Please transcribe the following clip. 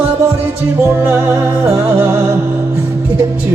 버릴지 몰라.